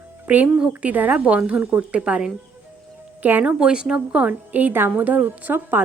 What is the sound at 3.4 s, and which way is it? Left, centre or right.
A woman's voice, centre.